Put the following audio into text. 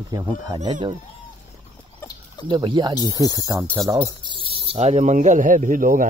गेहूँ खाने दो। ले भैया, आज इसी से काम चलाओ। आज मंगल है भी लोग।